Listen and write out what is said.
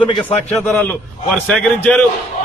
ప్రాథమిక సాక్ష్యాధారాలు వారు సేకరించారు.